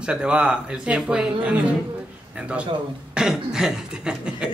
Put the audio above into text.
Se te va el tiempo en eso. Entonces,